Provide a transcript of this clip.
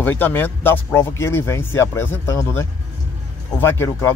Aproveitamento das provas que ele vem se apresentando, né? O vaqueiro Cláudio.